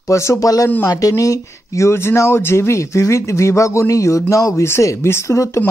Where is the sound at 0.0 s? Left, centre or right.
Left.